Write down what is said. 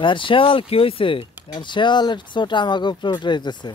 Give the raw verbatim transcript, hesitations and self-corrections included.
আর শেওয়াল কি হয়েছে? আর শেওয়ালের চোট আমাকে উপরে উঠে।